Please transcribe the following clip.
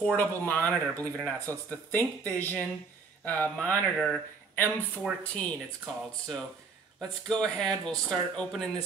Portable monitor, believe it or not. So it's the ThinkVision monitor M14, it's called. So let's go ahead. We'll start opening this.